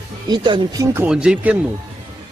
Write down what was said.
이따는 핑크 언제 입겠노?